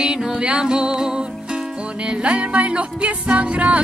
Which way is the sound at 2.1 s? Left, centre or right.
Right.